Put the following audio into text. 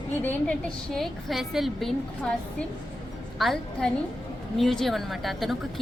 ఇదేంటంటే Sheikh Faisal bin Qasim Al Thani museum అనమాట. అతను ఒక